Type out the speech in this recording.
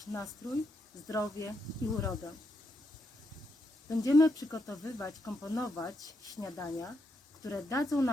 Nastrój, zdrowie i urodę. Będziemy przygotowywać, komponować śniadania, które dadzą nam